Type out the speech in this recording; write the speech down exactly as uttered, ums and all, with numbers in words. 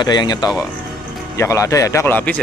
Ada yang nyetok kok. Ya kalau ada ya ada, kalau habis ya.